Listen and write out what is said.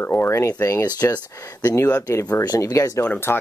or anything. It's just the new updated version. If you guys know what I'm talking